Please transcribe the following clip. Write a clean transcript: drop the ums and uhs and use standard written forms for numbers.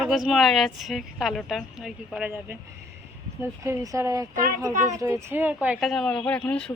খরগোশ মারা গেছে কালোটা, আর কি করা যাবে, দুঃখের বিষয়। একটাই খরগোশ রয়েছে, আর কয়েকটা জামা কাপড় এখনো।